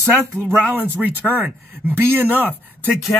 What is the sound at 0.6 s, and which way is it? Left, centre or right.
Speech, right.